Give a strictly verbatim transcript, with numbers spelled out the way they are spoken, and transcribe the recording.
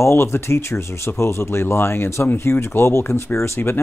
All of the teachers are supposedly lying in some huge global conspiracy, but now